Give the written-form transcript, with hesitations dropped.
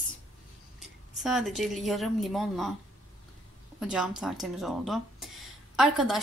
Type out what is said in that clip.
Sadece yarım limonla ocağım tertemiz oldu. Arkadaşlar.